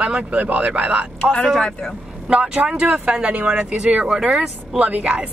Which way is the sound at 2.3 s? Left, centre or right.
Right.